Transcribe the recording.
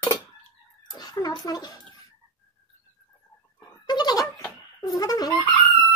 खनना अर सुनानै।